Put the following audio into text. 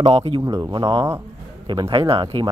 Đo cái dung lượng của nó thì mình thấy là khi mà.